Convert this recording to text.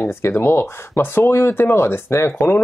んですけども、そういう手間がですね、この